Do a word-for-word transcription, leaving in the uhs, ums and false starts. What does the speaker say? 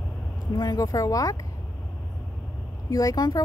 You wanna go for a walk? You like going for a